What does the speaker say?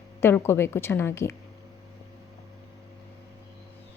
ತೊಳ್ಕೊಬೇಕು ಚೆನ್ನಾಗಿ.